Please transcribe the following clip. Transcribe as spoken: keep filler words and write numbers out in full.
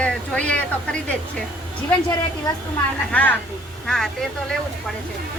જોઈએ તો ખરીદે જ છે. જીવન જરૂરિયાતની વસ્તુમાં નથી હા ચાલતું. હા, તે તો લેવું જ પડે છે.